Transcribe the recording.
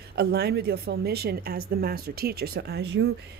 Align with your full mission as the master teacher. So as you